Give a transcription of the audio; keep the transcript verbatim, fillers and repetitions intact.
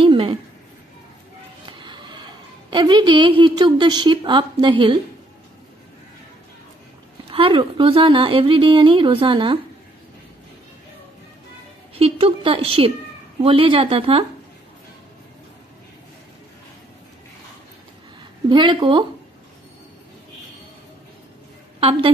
मैं। Every day he took the sheep up the hill. हर रोजाना, every day यानी रोजाना, he took the sheep वो ले जाता था भेड़ को, अप the.